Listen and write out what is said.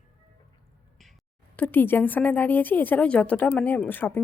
তো টি জাংশনে দাঁড়িয়েছি। এছাড়াও যতটা মানে শপিং।